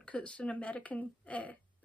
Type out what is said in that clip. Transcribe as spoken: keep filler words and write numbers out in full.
Because it's an American uh,